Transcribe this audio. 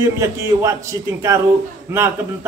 Ïa ki wat shi tyngka ruh na ka bynta.